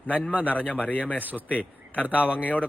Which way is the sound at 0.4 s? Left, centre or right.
Left.